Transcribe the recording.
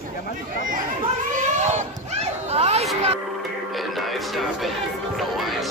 And I ain't stopping. No, I ain't.